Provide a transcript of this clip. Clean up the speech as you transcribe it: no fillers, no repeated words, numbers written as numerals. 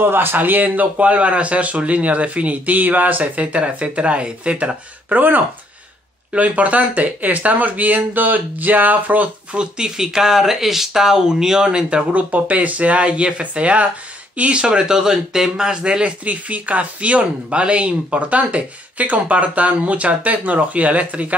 Va saliendo, cuál van a ser sus líneas definitivas, etcétera, etcétera, etcétera. Pero bueno, lo importante, estamos viendo ya fructificar esta unión entre el grupo PSA y FCA y sobre todo en temas de electrificación, ¿vale? Importante que compartan mucha tecnología eléctrica.